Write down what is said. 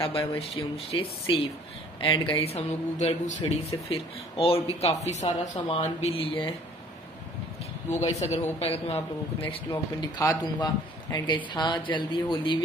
Bye bye, stay safe. And guys हम लोग उधर घुसड़ी से फिर और भी काफ़ी सारा सामान भी लिए हैं। वो गाइस अगर हो पाएगा तो मैं आप लोगों को नेक्स्ट व्लॉग में दिखा दूंगा। एंड गाइस हाँ, जल्दी होली भी।